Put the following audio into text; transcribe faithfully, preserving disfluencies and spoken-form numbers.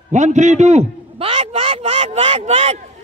One three two. भाग भाग भाग भाग भाग।